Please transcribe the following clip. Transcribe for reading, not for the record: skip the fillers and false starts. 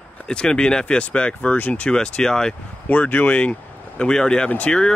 It's gonna be an FES spec version 2 STI. We're doing, and we already have interior.